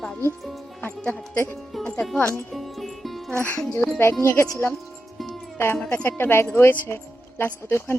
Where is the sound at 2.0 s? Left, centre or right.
Centre.